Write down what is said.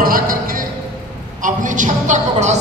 बढ़ा करके अपनी क्षमता को बढ़ा।